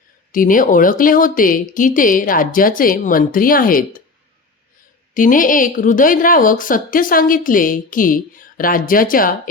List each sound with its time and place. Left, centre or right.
0.3 s a woman's voice: left
5.1 s a woman's voice: left